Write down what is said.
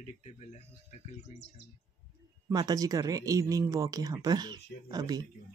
माता जी कर रहे हैं इवनिंग वॉक यहाँ पर अभी।